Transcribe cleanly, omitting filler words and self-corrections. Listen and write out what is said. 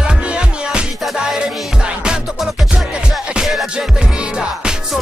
La mia vita da eremita. Intanto quello che c'è è che la gente grida.